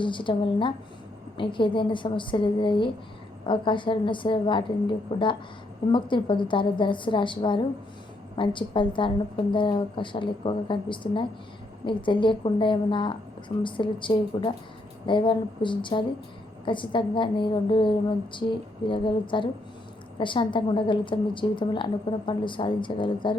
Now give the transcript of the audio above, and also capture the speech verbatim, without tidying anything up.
పూజించటం వలన మీకు ఏదైనా సమస్యలు ఎదురయ్యే అవకాశాలు ఉన్నా సరే వాటి నుండి కూడా విముక్తిని పొందుతారు. ధనుస్సు రాశి వారు మంచి ఫలితాలను పొందే అవకాశాలు ఎక్కువగా కనిపిస్తున్నాయి. మీకు తెలియకుండా ఏమైనా సమస్యలు వచ్చేవి కూడా దైవాలను పూజించాలి. ఖచ్చితంగా నీ రెండు రోజులు మంచి వినగలుగుతారు, ప్రశాంతంగా ఉండగలుగుతారు. మీ జీవితంలో అనుకున్న పనులు సాధించగలుగుతారు.